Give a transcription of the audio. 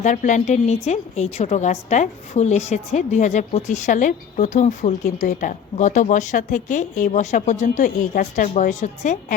Mother প্ল্যান্টের নিচে এই ছোট গাছটায় ফুল এসেছে। 2025 সালের প্রথম ফুল কিন্তু এটা। গত বর্ষা থেকে এই বর্ষা পর্যন্ত এই গাছটার বয়স হচ্ছে।